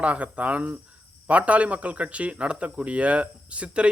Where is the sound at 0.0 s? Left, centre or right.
Right.